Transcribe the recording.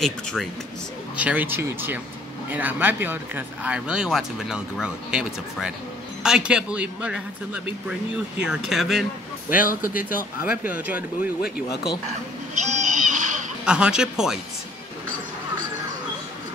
Ape drinks. Cherry Chewy Champ. And I might be able to because I really want some vanilla gorilla. Hand me some Fred. I can't believe Mother had to let me bring you here, Kevin. Well, Uncle Denzel, I might be able to join the movie with you, Uncle. 100 points.